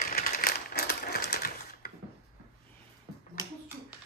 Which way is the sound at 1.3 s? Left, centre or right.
Left.